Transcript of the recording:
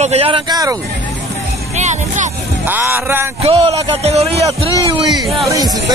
Que ya arrancaron. Arrancó la categoría Triwi. Príncipe.